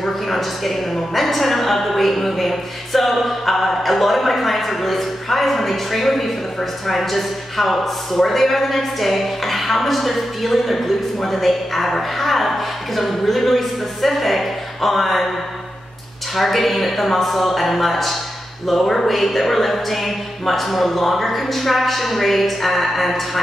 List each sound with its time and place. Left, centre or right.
0.0 s speech: centre
16.3 s speech: centre